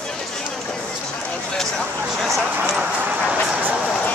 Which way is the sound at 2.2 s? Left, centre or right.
Centre.